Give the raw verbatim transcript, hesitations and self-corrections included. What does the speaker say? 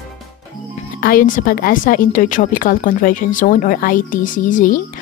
Ayon sa PAGASA Intertropical Convergence Zone or I T C Z,